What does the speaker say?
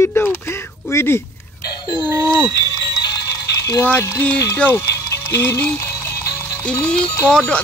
Wadidaw. Widih. Wadidaw. Ini kodok.